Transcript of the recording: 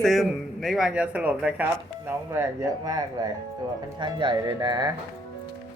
ซึมไม่วางยาสลบนะครับ น้องแรงเยอะมากเลย ตัวค่อนข้างใหญ่เลยนะ